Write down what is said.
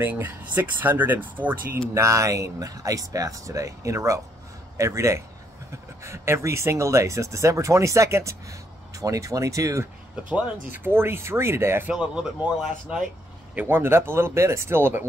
649 ice baths today in a row, every day, every single day since December 22nd, 2022. The plunge is 43 today. I filled it a little bit more last night. It warmed it up a little bit. It's still a little bit